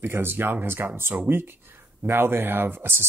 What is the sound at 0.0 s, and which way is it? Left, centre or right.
Speech, right.